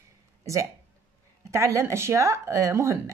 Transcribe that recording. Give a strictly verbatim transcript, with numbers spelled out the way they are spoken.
زين، تعلم أشياء مهمة.